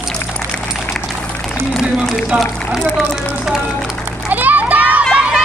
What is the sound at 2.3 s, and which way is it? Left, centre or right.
Run, centre.